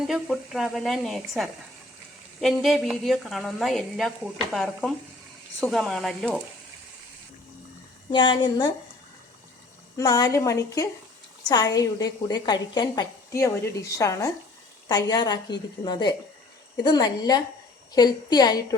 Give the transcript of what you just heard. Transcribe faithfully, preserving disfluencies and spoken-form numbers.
Food travel and nature. എന്റെ video കാണുന്ന എല്ലാ കൂട്ടുകാർക്കും സുഖമാണല്ലോ? ഞാനിന്ന് നാല് മണിക്ക് ചായയുടെ കൂടെ കഴിക്കാൻ പറ്റിയ ഒരു ഡിഷാണ് തയ്യാറാക്കിയിരിക്കുന്നത്. ഇത് നല്ല ഹെൽത്തി ആയിട്ടുള്ള.